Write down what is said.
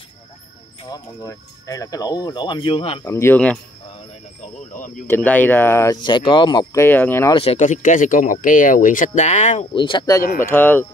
Đó, mọi người, đây là cái lỗ lỗ âm dương hả anh? Âm dương em. Đây là lỗ âm dương. Trên đây là sẽ có một cái, nghe nói là sẽ có thiết kế, sẽ có một cái quyển sách đá, quyển sách đó giống bài thơ.